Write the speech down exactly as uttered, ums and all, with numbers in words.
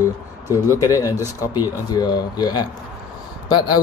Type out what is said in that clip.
to look at it and just copy it onto your, your app. But I